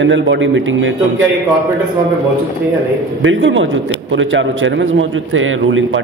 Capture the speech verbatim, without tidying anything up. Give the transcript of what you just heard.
General body meeting में। तो क्या ये कॉर्पोरेटर्स वहाँ पे मौजूद थे या नहीं थे? बिल्कुल मौजूद थे, पूरे चारों चेयरमैन मौजूद थे, रूलिंग पार्टी।